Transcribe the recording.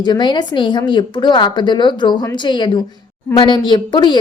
నిజమైన స్నేహం ఎప్పుడూ ఆపదలో ద్రోహం చేయదు. మనం ఎప్పుడు.